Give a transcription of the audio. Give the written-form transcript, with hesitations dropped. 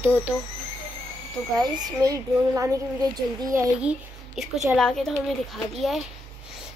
तो गाइस मेरी ड्रोन उड़ाने की वीडियो जल्दी आएगी। इसको चला के तो हमने दिखा दिया है।